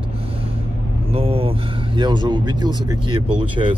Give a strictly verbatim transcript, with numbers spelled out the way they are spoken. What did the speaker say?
Но я уже убедился, какие получаются.